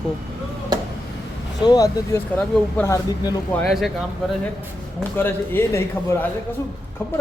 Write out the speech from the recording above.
સો આજનો દિવસ ખરાબ ગયો. ઉપર હાર્દિકને લોકો આવ્યા છે, કામ કરે છે, શું કરે છે એ નહીં ખબર. આજે કશું ખબર.